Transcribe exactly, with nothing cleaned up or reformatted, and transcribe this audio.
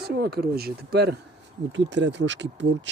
Все, коротше, тепер отут треба трошки.